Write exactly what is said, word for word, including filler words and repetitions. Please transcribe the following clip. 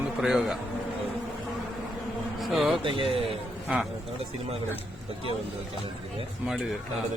ಒಂದು ಪ್ರಯೋಗ. ಸೊ ಜೊತೆಗೆ ಹಾ. ಕನ್ನಡ ಸಿನಿಮಾಗಳ ಬಗ್ಗೆ ಒಂದು ಚಾನೆಲ್ ಇದೆ. ಮಾಡಿದೆ. ಕನ್ನಡದ.